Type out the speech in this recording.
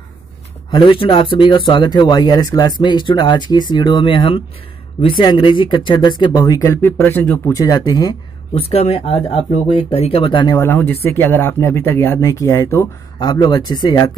Hello student, आप सभी का स्वागत है YRS class में। स्टूडेंट, आज की इस वीडियो में हम विषय अंग्रेजी कक्षा 10 के बहुविकल्पी प्रश्न जो पूछे जाते हैं उसका मैं आज आप लोगों को एक तरीका बताने वाला हूं, जिससे कि अगर आपने अभी तक याद नहीं किया है तो आप लोग अच्छे से याद।